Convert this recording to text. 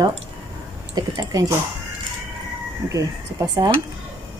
Kita ketatkan je. Okey, so pasang.